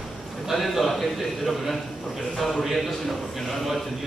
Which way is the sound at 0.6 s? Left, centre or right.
Centre.